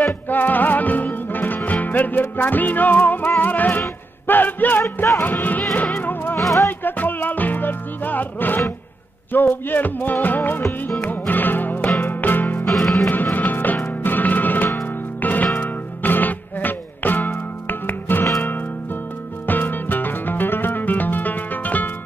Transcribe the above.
El camino, perdí el camino, mare, perdí el camino, ay, que con la luz del cigarro yo vi el molino.